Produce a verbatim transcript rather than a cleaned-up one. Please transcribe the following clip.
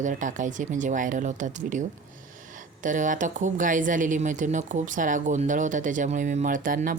टाकायचे, म्हणजे व्हायरल होतात व्हिडिओ. तर आता खूप घाई झालेली मैत्रिणी, खूप सारा गोंधळ होता, त्याच्यामुळे मी मळताना.